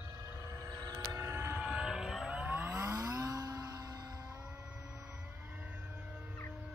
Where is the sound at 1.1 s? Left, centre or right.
Right.